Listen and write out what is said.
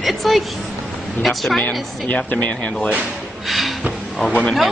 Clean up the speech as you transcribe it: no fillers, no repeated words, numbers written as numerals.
It's like You have to manhandle it. Or women handle.